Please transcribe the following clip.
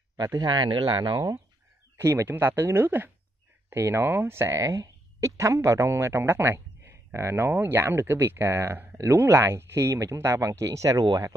Và thứ hai nữa là nó khi mà chúng ta tưới nước thì nó sẽ ít thấm vào trong đất này, nó giảm được cái việc lún lầy khi mà chúng ta vận chuyển xe rùa hoặc.